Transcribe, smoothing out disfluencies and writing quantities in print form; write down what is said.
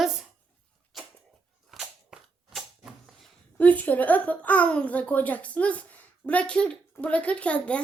Üç kere öpüp alnınıza koyacaksınız. Bırakırken de.